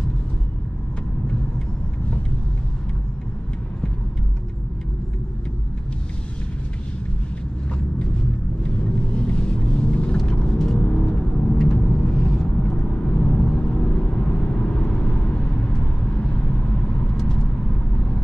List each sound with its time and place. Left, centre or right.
8.6 s vehicle: centre